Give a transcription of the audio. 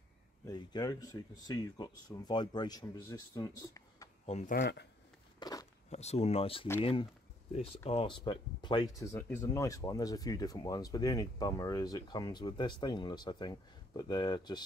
There you go. So you can see you've got some vibration resistance on that. That's all nicely in. This RSpec plate is a nice one. There's a few different ones, but the only bummer is it comes with, they're stainless, I think, but they're just